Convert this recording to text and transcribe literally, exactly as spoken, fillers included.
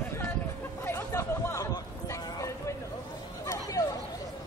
Page number one. Sex is gonna dwindle.